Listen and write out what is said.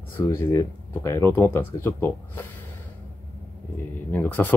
数字でとかやろうと思ったんですけど、ちょっと、めんどくさそ